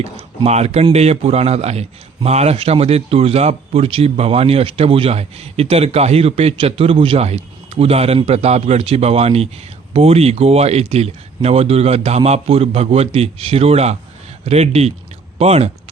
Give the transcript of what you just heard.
मार्कंडेय पुराणात आहे. महाराष्ट्रामध्ये तुळजापूरची भवानी अष्टभुजा आहे. इतर काही रूपे चतुर्भुजा आहेत. उदाहरण प्रतापगडची भवानी, बोरी गोवा येथील नवदुर्गा, धामापूर भगवती, शिरोडा रेड्डी. पण.